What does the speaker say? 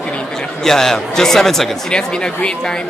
To the international. Yeah, just 7 seconds. It has been a great time.